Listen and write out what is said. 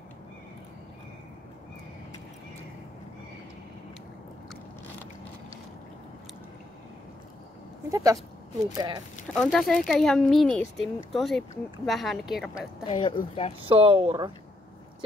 Mitä tässä lukee? On tässä ehkä ihan ministi, tosi vähän kirpeyttä. Ei ole yhtään. Sour.